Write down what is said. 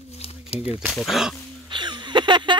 I can't get it to focus.